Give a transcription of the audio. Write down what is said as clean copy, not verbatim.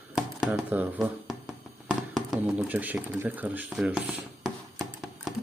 Her tarafı un olacak şekilde karıştırıyoruz.